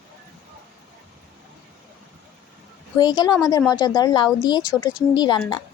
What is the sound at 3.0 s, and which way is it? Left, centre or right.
A woman's voice, centre.